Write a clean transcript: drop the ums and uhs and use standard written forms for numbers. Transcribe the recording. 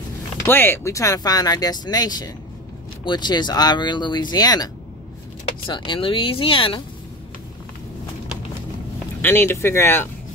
But we trying to find our destination, which is Aubrey, Louisiana. So in Louisiana, I need to figure out.